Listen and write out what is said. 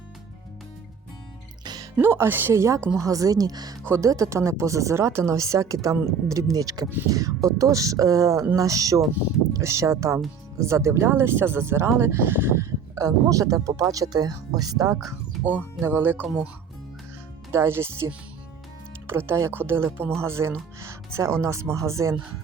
Ну, а ще як в магазині ходити та не позазирати на всякі там дрібнички. Отож, на що ще там задивлялися, зазирали, можете побачити ось так у невеликому дайджесті про те, як ходили по магазину. Це у нас магазин.